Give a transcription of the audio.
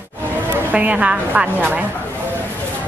เป็นไงคะปาดเหงื่อไหม?